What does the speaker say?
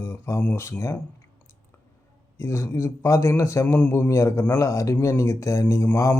Form ஹவுஸுங்க. இது பார்த்தீங்கன்னா செம்மண் பூமியாக இருக்கிறனால அருமையாக நீங்கள்.